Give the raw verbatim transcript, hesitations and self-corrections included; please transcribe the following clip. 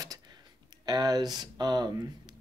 As um,